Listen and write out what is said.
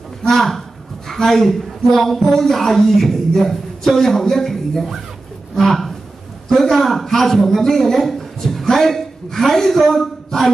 啊，係黃埔22期嘅最後一期嘅，啊，佢嘅下場係咩咧？喺個大。